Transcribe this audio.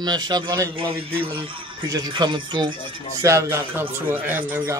Man, shout out to my nigga Glory D, man. Appreciate you coming through. Savage got to come to an end, man. We got